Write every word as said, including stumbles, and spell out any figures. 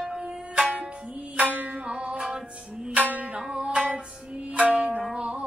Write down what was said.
雪がちらちら。